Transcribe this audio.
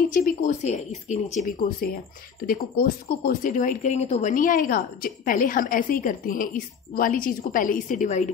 नीचे भी कोस ए है, इसके नीचे भी कोस ए है। तो देखो कोस को कोस से डिवाइड करेंगे तो 1 ही आएगा। पहले हम ऐसे ही करते हैं, इस वाली चीज़ को पहले इससे डिवाइड।